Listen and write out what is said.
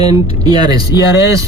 ERS.